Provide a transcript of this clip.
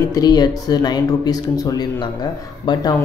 3 heads 9 ருபீஸ்க்குன்னு சொல்லியிருந்தாங்க. But அவங்க